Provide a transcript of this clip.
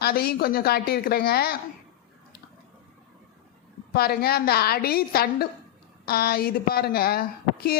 அதையும் கொஞ்சம் காட்டியிருக்கிறேங்க. பாருங்கள், அந்த அடி தண்டு இது பாருங்கள். கீரை.